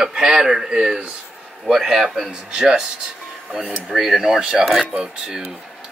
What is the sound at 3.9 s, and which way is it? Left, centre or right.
Speech, centre.